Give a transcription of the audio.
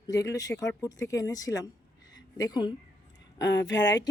যেগুলো শেখরপুর থেকে এনেছিলাম। দেখুন, ভ্যারাইটি।